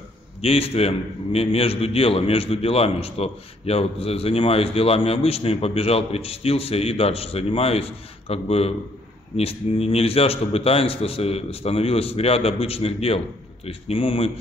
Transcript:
действием между делом, между делами, что я вот занимаюсь делами обычными, побежал, причастился и дальше занимаюсь, как бы нельзя, чтобы таинство становилось в ряд обычных дел. То есть к нему мы